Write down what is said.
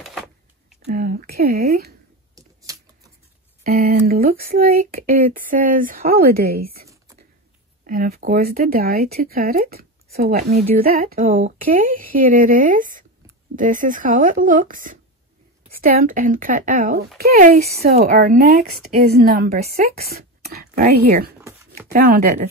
Okay. And looks like it says holidays. And of course the die to cut it. So let me do that. Okay, here it is. This is how it looks. Stamped and cut out. Okay, so our next is number 6. Right here. Found it.